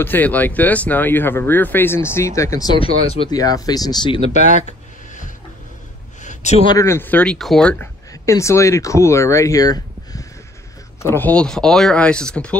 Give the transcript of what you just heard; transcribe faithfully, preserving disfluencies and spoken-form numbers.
Rotate like this. Now you have a rear facing seat that can socialize with the aft facing seat in the back. two hundred thirty quart insulated cooler right here. That'll hold all your ice. It's completely